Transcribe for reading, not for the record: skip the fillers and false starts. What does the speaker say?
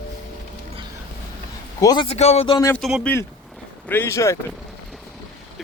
Кого зацікавив даний автомобіль? Приїжджайте.